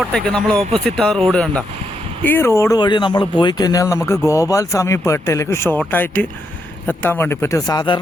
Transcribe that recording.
അങ്ങോട്ടേക്ക് നമ്മൾ ഓപ്പോസിറ്റ് ആ റോഡ് കണ്ട, ഈ റോഡ് വഴി നമ്മൾ പോയി കഴിഞ്ഞാൽ നമുക്ക് ഗോപാൽ സ്വാമി പേട്ടയിലേക്ക് ഷോർട്ടായിട്ട് എത്താൻ വേണ്ടി പറ്റും. സാധാരണ.